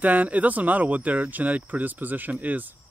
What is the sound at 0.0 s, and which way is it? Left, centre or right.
Speech, right.